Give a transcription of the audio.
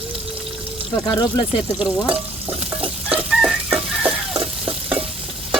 இப்போ கருவேப்பிலை சேர்த்துக்கிடுவோம்.